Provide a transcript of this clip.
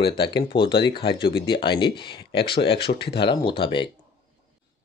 থাকেন ফৌজদারি কার্যবিধি আইনের 161 ধারা মোতাবেক।